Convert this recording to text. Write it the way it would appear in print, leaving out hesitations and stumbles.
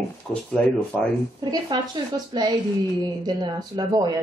Cosplay lo fai? Perché faccio il cosplay sulla Voyager.